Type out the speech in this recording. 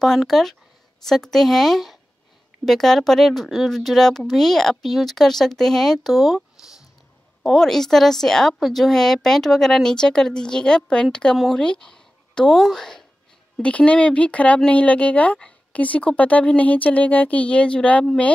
पहन कर सकते हैं। बेकार पड़े जुराब भी आप यूज कर सकते हैं। तो और इस तरह से आप जो है पैंट वगैरह नीचे कर दीजिएगा, पैंट का मोहरी, तो दिखने में भी ख़राब नहीं लगेगा, किसी को पता भी नहीं चलेगा कि ये जुराब में।